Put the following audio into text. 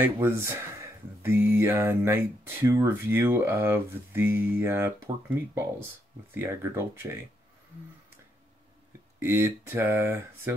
It was the night two review of the pork meatballs with the agrodolce. So